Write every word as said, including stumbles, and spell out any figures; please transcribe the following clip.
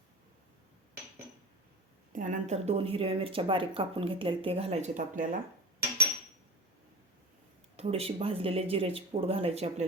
त्यानंतर दोन हिरव्या मिरच्या बारीक कापून घेतलेल्या ते घालायचेत आपल्याला. थोडीशी भाजलेले जिऱ्याची पूड घालायची आपल्याला.